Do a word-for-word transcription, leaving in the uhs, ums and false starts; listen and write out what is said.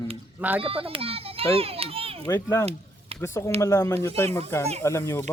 Maaga pa naman. Tay, wait lang. Gusto kong malaman nyo, tay, magkano. Alam nyo ba?